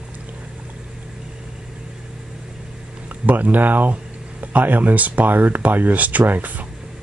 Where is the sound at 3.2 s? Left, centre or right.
Right.